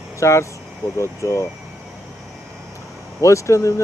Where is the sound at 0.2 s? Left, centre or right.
Left.